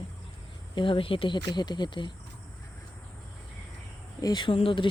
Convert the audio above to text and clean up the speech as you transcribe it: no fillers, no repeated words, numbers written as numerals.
এভাবে হেঁটে হেঁটে হেঁটে হেঁটে এই সুন্দর দৃশ্য।